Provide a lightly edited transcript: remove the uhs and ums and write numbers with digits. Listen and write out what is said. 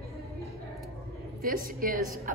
This is a